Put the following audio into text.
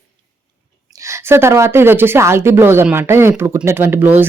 So తర్వాత ఇది వచ్చేసి ఆల్తీ బ్లౌజ్ అనమాట. నేను ఇప్పుడు కుట్టినటువంటి బ్లౌజ్.